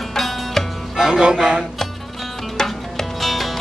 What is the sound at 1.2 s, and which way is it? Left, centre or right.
Speech, right.